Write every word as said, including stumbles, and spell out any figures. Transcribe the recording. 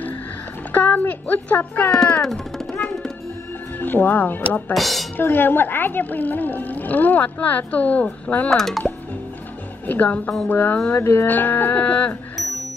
Kami ucapkan. Wow, lopek. Tuh nggak muat aja punya mana nggak muat. Muat lah tuh, Sulaiman. Ih, ganteng banget ya.